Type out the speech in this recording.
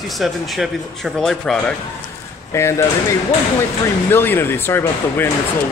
67 Chevrolet product. And they made 1.3 million of these. Sorry about the wind, it's a little